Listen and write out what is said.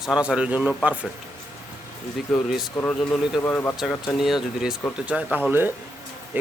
সারাসারির জন্য পারফেক্ট। যদি কেউ রেস করার জন্য নিতে পারে, বাচ্চা কাচ্চা নিয়ে যদি রেস করতে চায় তাহলে।